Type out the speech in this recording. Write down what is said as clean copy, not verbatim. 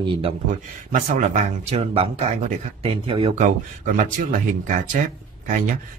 000 đồng thôi. Mặt sau là vàng trơn bóng, các anh có thể khắc tên theo yêu cầu. Còn mặt trước là hình cá chép các anh nhé.